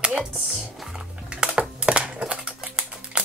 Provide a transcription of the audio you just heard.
It.